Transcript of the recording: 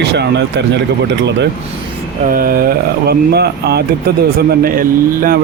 ആണ് തിരഞ്ഞെടുക്കപ്പെട്ടിട്ടുള്ളത്. വന്ന ആദ്യത്തെ ദിവസം തന്നെ എല്ലാവരും.